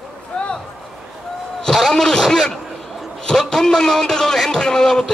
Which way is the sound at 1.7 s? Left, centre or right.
Centre.